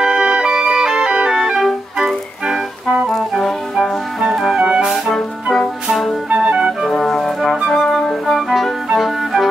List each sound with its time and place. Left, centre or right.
0.0 s music: centre
3.3 s music: centre
4.6 s music: centre
5.9 s music: centre
6.3 s music: right
6.9 s music: centre